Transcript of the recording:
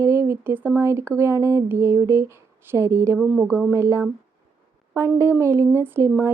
വ്യത്യസ്തമായിരിക്കുകയാണ് ദിയയുടെ ശരീരവും മുഖവുമെല്ലാം. പണ്ട് മെലിഞ്ഞ സ്ലിമ്മായി.